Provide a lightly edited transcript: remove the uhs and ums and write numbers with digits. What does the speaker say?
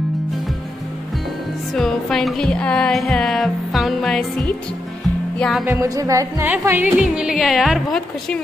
So finally I have found my seat. यहाँ पे मुझे बैठना है, फाइनली मिल गया यार, बहुत खुशी।